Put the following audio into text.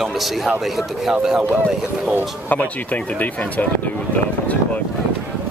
To see how they hit how well they hit the holes. How much do you think the defense had to do with the offensive play?